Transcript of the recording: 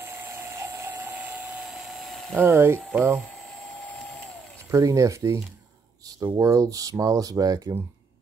All right, well, it's pretty nifty. It's the world's smallest vacuum.